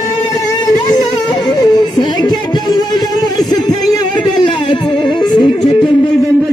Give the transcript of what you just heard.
ስኬት ደንጎል ደንጎል ስተኛ ወርዶላት ስኬት ደንጎል ደንጎል።